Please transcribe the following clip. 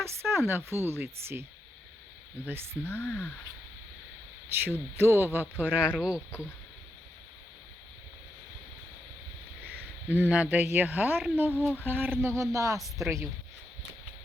Краса на вулиці. Весна. Чудова пора року. Надає гарного, гарного настрою.